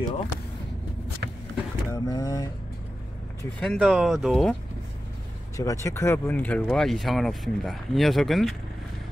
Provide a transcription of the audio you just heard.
그 다음에 펜더도 제가 체크해 본 결과 이상은 없습니다. 이 녀석은